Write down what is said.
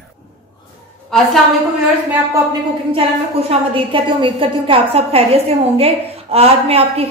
अस्सलाम वालेकुम व्यूअर्स, मैं आपको अपने कुकिंग चैनल में खुश आमदीद कहती हूँ। उम्मीद करती हूँ कि आप सब खैरियत से होंगे। आज मैं आपकी